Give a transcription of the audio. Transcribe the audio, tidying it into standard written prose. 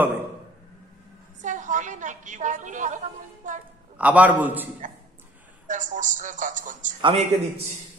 হবে? স্যার, হবে না। কি ধাক্কা মারলে স্যার। আবার বলছি। স্যার, ফোর্স কাজ করছে। আমি এঁকে দিচ্ছি।